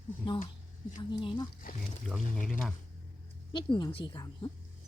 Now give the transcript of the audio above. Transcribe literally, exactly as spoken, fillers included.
น้อยมีทางใหญ่ๆเนาะ แม่นเหลืองยังไงเลยนะ เม็ดอิหยังสีขาวนี่หึ